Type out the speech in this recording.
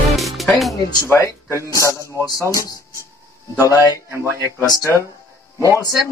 Kayang nin chubai, Karingning Sadan Molsom, Dhalai MYA Cluster, Molsom.